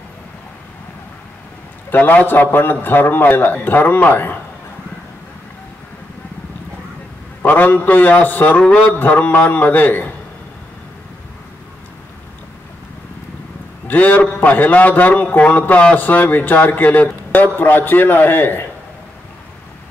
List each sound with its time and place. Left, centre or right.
1.9 s a man's voice: left
7.4 s a man's voice: left
8.6 s speech: centre
8.9 s a man's voice: left
13.8 s a man's voice: left